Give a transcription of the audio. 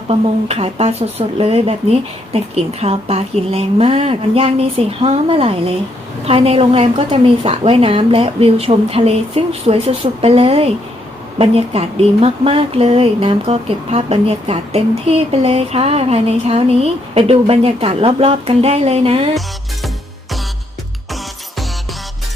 ประมงขายปลาสดๆเลยแบบนี้ แต่กลิ่นคาวปลากลิ่นแรงมากตอนย่างนี่สิหอมอร่อยเลย ภายในโรงแรมก็จะมีสระว่ายน้ำและวิวชมทะเลซึ่งสวยสุดๆไปเลย บรรยากาศดีมากๆเลย น้ำก็เก็บภาพบรรยากาศเต็มที่ไปเลยค่ะ ภายในเช้านี้ ไปดูบรรยากาศรอบๆกันได้เลยนะ